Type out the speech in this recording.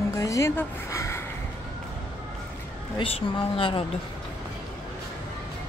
Магазинов. Очень мало народу.